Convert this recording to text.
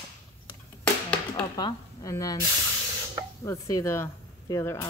And opa, and then let's see the other.